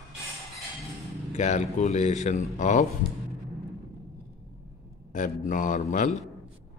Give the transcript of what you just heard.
Calculation of abnormal.